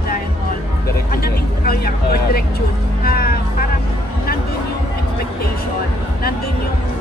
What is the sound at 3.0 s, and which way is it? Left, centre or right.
Music, left.